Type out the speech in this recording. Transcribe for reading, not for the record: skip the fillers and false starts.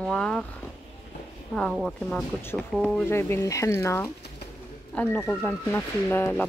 Noir. ها هو كما راكم تشوفوا جايبين الحنة 1.29 في.